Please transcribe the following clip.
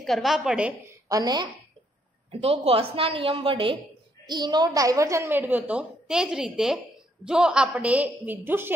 કરવા પડે. અને તો ગોસના નિયમ વડે ઈનો ડાયવર્જન મેળવ્યો હતો, તે જ રીતે જો આપણે વિદ્યુત.